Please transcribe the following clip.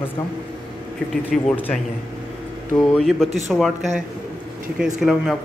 से कम 53 वोल्ट चाहिए। तो ये 3200 वाट का है, ठीक है। इसके अलावा मैं आपको